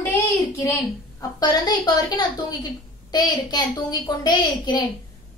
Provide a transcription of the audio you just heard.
இருக்கிறேன். அப்ப இருந்து இப்ப வரைக்கும் நான் தூங்கிக்கிட்டே இருக்கேன், தூங்கிக் கொண்டே இருக்கிறேன்.